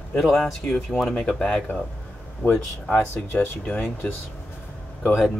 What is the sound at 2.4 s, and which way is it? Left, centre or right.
Speech, left.